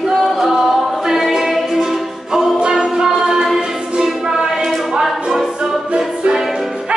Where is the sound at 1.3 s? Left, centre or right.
Centre.